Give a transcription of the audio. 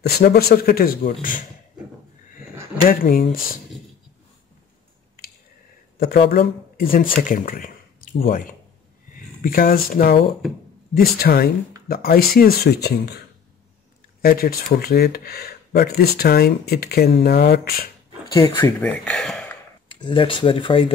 The snubber circuit is good. That means the problem is in secondary. Why? Because now this time the IC is switching at its full rate, but this time it cannot take feedback. Let's verify.